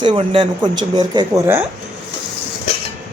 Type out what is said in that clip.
వండాను కొంచెం బీరకాయ కూర.